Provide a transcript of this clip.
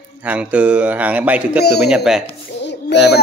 Hàng bay trực tiếp từ bên Nhật về. Đây.